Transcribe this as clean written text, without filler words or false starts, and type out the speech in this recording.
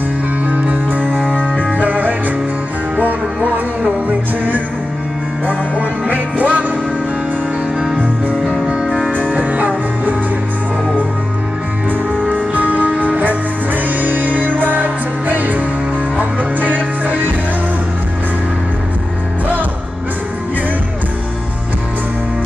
Like 1 and 1 don't make 2, 1 and 1 make 1. And I'm looking for that free ride to me. I'm looking for you. Oh, looking for you.